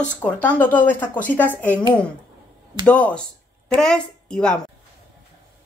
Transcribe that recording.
Cortando todas estas cositas en 1, 2, 3 y vamos.